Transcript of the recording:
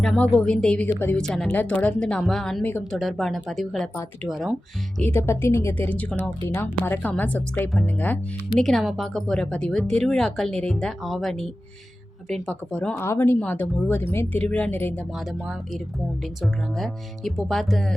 ரமா கோவிந்த் தெய்வீக பதிவு சேனலில் தொடர்ந்து நாம் ஆன்மீகம் தொடர்பான பதிவுகளை பார்த்துட்டு வரோம். இதை பற்றி நீங்கள் தெரிஞ்சுக்கணும் அப்படின்னா மறக்காமல் சப்ஸ்கிரைப் பண்ணுங்கள். இன்றைக்கி நாம் பார்க்க போகிற பதிவு திருவிழாக்கள் நிறைந்த ஆவணி அப்படின்னு பார்க்க போகிறோம். ஆவணி மாதம் முழுவதுமே திருவிழா நிறைந்த மாதமாக இருக்கும் அப்படின்னு சொல்கிறாங்க. இப்போ பார்த்த.